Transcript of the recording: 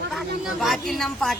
পাখির নাম।